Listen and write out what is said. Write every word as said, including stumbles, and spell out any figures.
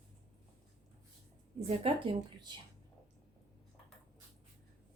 І закатуємо ключем.